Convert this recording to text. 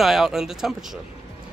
Eye out on the temperature.